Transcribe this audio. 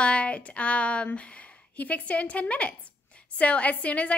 But he fixed it in 10 minutes. So as soon as I